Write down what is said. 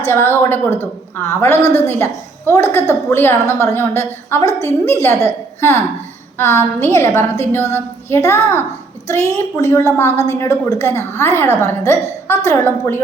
പച്ചമാങ്ങ കൊണ്ട് കൊടുത്തു. അവളങ്ങും തിന്നില്ല. ഒടുക്കത്തെ പുളിയാണെന്നും പറഞ്ഞുകൊണ്ട് അവൾ തിന്നില്ല അത്. നീയല്ലേ പറഞ്ഞു തിന്നുമെന്ന്? എടാ, ഇത്രയും പുളിയുള്ള മാങ്ങ നിന്നോട് കൊടുക്കാൻ ആരാടാ പറഞ്ഞത്? അത്രയോളം പുളി.